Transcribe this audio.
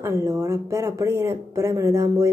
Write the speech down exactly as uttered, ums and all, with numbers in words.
Allora, per aprire, premere Dumbo.